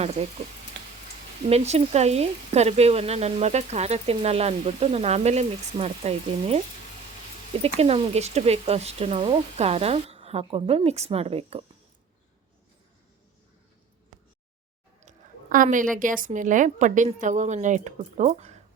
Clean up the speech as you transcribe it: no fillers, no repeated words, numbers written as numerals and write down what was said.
ಮಾಡಬೇಕು. ಮೆಣಸಿನ್ಕಾಯಿ, ಕರಿಬೇವನ್ನು ನನ್ನ ಮಗ ಖಾರ ತಿನ್ನಲ್ಲ ಅಂದ್ಬಿಟ್ಟು ನಾನು ಆಮೇಲೆ ಮಿಕ್ಸ್ ಮಾಡ್ತಾಯಿದ್ದೀನಿ. ಇದಕ್ಕೆ ನಮ್ಗೆ ಎಷ್ಟು ಬೇಕೋ ಅಷ್ಟು ನಾವು ಖಾರ ಹಾಕ್ಕೊಂಡು ಮಿಕ್ಸ್ ಮಾಡಬೇಕು. ಆಮೇಲೆ ಗ್ಯಾಸ್ ಮೇಲೆ ಪಡ್ಡಿನ ತವವನ್ನು ಇಟ್ಬಿಟ್ಟು.